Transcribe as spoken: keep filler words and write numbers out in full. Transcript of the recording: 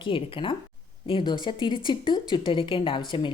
എടുക്കണം. നീർദോശ തിരിച്ചിട്ട് ചുട്ടെടുക്കേണ്ട ആവശ്യമില്ല.